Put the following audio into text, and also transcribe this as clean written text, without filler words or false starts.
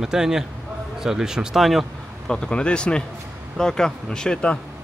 Vzmetenje, vse v odličnem stanju, prav tako na desni, roka, manšeta.